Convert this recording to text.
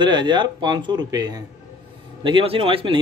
15,500 रुपये हैं। देखिए मशीन वॉइस में नहीं।